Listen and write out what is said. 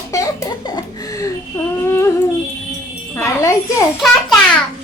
ভালো লাগছে।